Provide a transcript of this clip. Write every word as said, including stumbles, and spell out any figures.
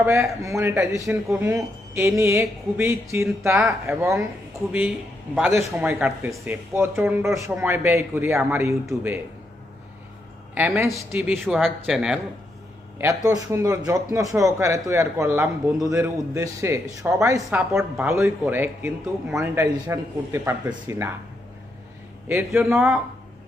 Monetization করবো এ নিয়ে খুবই চিন্তা এবং খুবই বাজে সময় কাটতেছে। প্রচণ্ড সময় ব্যয় করি আমার ইউটিউবে। M S TV সোহাগ চ্যানেল এত সুন্দর যত্ন সহকারে তৈরি করলাম বন্ধুদের উদ্দেশ্যে, সবাই সাপোর্ট ভালোই করে, কিন্তু মনিটাইজেশন করতে পারতেছি না। এর জন্য।